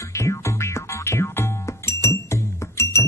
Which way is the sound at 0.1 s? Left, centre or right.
Left.